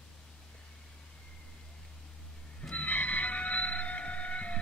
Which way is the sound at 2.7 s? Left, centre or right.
Left.